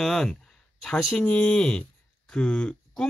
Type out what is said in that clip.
자신이 그